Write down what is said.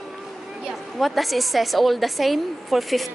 Yeah. What does it says? All the same for 50?